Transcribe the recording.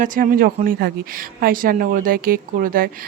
কাছে আমি যখনই থাকি পায়েস রান্না করে দেয়, কেক করে দেয়।